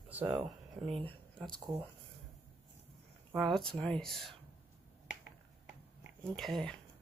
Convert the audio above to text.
So, I mean, that's cool. Wow, that's nice. Okay.